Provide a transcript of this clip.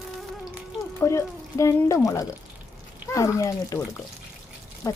ഒരു 2 മുളക് അരിഞ്ഞങ്ങ് ഇട്ട് കൊടുക്കും.